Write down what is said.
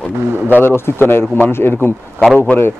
যাদের অস্তিত্ব নেই এরকম মানুষ, এরকম কারো উপরে।